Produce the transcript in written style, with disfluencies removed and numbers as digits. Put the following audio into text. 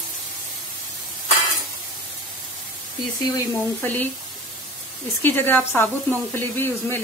PC हुई मूंगफली, इसकी जगह आप साबुत मूंगफली भी यूज में।